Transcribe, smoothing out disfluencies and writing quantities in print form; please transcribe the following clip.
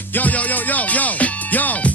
Yo, yo, yo, yo, yo, yo.